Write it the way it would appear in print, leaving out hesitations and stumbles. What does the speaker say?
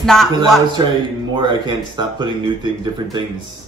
Not because I always try to eat more, I can't stop putting new things, different things.